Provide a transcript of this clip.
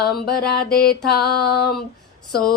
Radhe थांब. So.